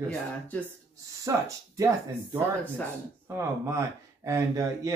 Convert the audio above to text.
Yeah, just such death and darkness. Sadness. Oh my. And yeah.